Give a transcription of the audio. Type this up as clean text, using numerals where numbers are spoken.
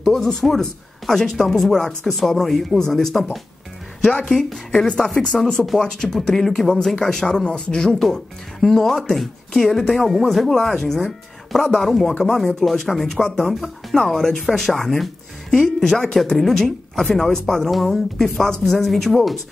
Todos os furos, a gente tampa os buracos que sobram aí usando esse tampão. Já aqui, ele está fixando o suporte tipo trilho que vamos encaixar o nosso disjuntor. Notem que ele tem algumas regulagens, né? Para dar um bom acabamento, logicamente, com a tampa na hora de fechar, né? E já que é trilho DIN, afinal esse padrão é um bifásico 220 volts.